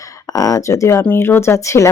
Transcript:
যদিও আমি রোজা ছিলাম।